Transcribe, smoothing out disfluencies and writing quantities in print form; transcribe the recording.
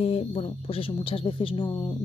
Bueno, pues eso, muchas veces no.